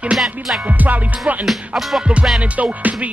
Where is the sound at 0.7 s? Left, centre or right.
Right.